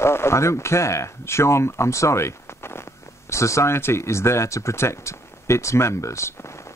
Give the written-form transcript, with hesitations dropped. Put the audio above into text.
I don't care. Sean, I'm sorry. Society is there to protect its members.